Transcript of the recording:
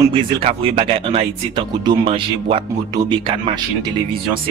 Moun Brezil ka voye bagay ann Ayiti tankou doum manje, bwat moto, bekàn machin, televizyon.